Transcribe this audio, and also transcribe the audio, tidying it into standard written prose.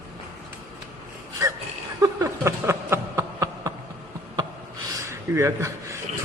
이거 약간.